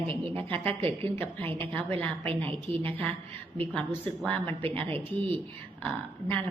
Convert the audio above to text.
อย่างนี้นะคะ ถ้าเกิดขึ้นกับใครนะคะ เวลาไปไหนทีนะคะ มีความรู้สึกว่ามันเป็นอะไรที่ น่า